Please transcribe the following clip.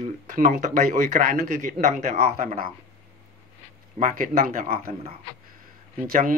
ក្នុងទឹកដីអ៊ុយក្រែនហ្នឹងគឺគេដឹងទាំងអស់តែម្ដងបាទគេដឹងទាំងអស់តែម្ដងអញ្ចឹង។